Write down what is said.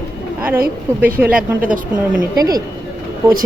আর ওই খুব বেশি হলে 1 ঘন্টা 10-15 মিনিট নাকি পৌঁছে।